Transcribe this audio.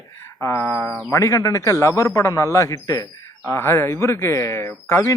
மணிகண்டனுக்கு lower படம் நல்லா hit, இவருக்கு கவின்.